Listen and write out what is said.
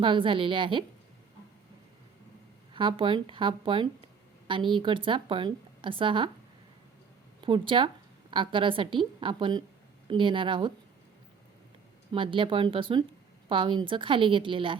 भाग झालेले आहेत. हा पॉईंट, हा पॉईंट आणि इकडचा पॉईंट असा हा पुढच्या आकारासाठी आपण घेणार आहोत. मधल्या पॉईंटपासून पाव इंच खाली घेतलेला आहे.